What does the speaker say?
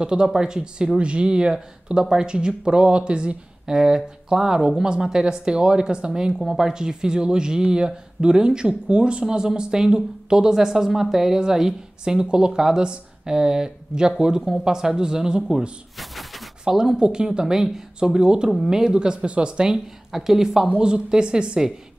Toda a parte de cirurgia, toda a parte de prótese, claro, algumas matérias teóricas também, como a parte de fisiologia. Durante o curso nós vamos tendo todas essas matérias aí sendo colocadas de acordo com o passar dos anos no curso. Falando um pouquinho também sobre outro medo que as pessoas têm, aquele famoso TCC.